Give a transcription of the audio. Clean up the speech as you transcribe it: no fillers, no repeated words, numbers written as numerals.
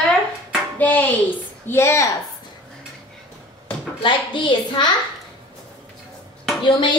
Days. Yes. Like this, huh? You may